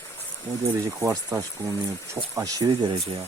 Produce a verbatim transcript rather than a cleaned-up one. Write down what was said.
O derece kuvars taş bulunuyor. Çok aşırı derece ya.